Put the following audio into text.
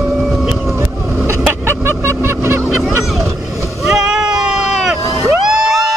Yeah!